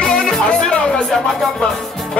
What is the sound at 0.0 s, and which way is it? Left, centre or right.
Music, centre.